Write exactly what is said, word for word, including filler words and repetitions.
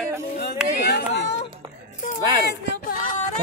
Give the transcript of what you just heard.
Varo.